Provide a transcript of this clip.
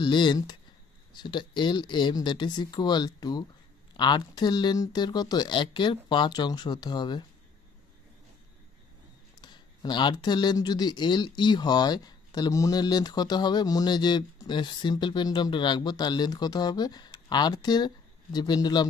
Length সেটা LM that is equal to আর্থের লেন্থের কত? 1/5 অংশ হতে হবে। মানে আর্থের লেন্থ যদি LE হয়, তাহলে মুনের লেন্থ কত হবে? মুনে যে সিম্পল পেন্ডুলামটা রাখবো তার লেন্থ কত হবে? আর্থের যে পেন্ডুলাম।